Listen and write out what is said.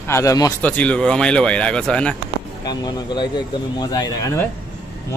आज मस्त चिलो रमाइलो भइरहेको छ हैन, काम गर्नको लागि चाहिँ एकदमै मजा आइरहेको हैन भाइ।